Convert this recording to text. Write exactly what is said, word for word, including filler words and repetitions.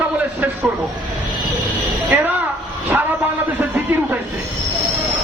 বলে শেষ করব। এরা সারা বাংলাদেশে জিকির উঠাইছে।